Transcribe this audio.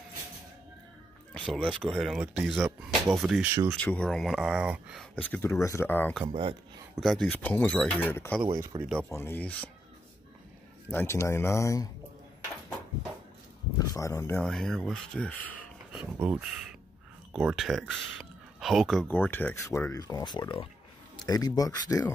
So let's go ahead and look these up. Both of these shoes to her on one aisle. Let's get through the rest of the aisle and come back. We got these Pumas right here. The colorway is pretty dope on these. $19.99. Slide on down here. What's this? Some boots. Gore-Tex. Hoka Gore-Tex. What are these going for though? 80 bucks still.